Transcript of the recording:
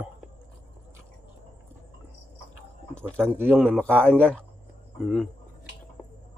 Importante yung may makain, guys.